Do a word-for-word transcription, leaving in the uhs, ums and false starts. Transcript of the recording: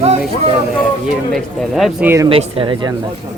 yirmi beş T L, yirmi beş T L. Hepsi yirmi beş T L canlar.